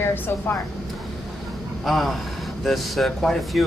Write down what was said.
So far? There's quite a few.